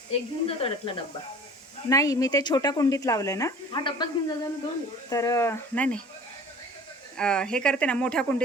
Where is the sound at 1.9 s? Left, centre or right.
Centre.